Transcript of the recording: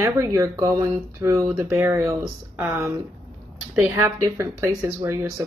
Whenever you're going through the burials, they have different places where you're